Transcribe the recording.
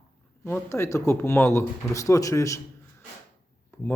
От та й тако помалу розточуєш.